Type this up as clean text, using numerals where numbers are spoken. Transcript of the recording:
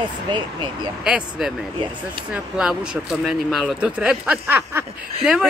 SV Media. SV Media. Sad sam ja plavuša, pa meni malo to treba da... Nemoj.